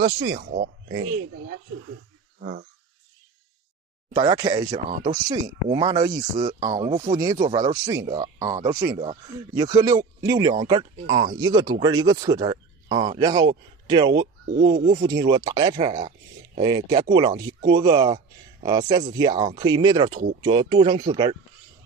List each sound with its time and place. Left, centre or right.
0.0 s speech: right
4.1 s speech: centre
4.8 s speech: right
5.3 s speech: centre
6.3 s speech: right
6.8 s speech: centre